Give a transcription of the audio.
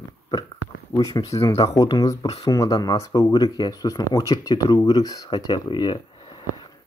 Бір, в общем, сіздің доходыңыз бір суммадан аспау керек, иә. Сосын очередьте тұру керексіз хотя бы, иә.